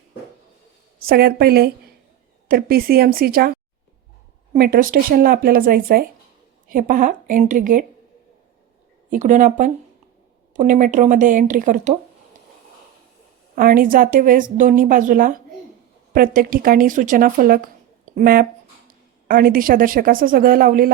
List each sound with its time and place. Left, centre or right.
1.0 s a woman's voice: right
9.0 s a woman's voice: right
13.6 s a woman's voice: right